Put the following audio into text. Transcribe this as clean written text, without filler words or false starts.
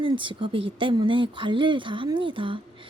직업이기 때문에 관리를 다 합니다.